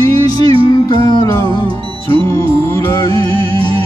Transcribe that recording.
心甲落厝内。